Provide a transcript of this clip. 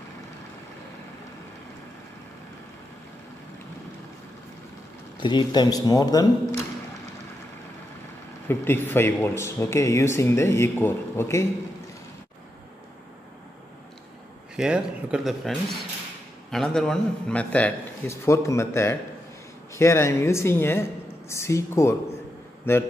Three times more than 55 volts, okay, using the E core. Okay, here look at the friends, another one method is fourth method. Here I am using a C core, the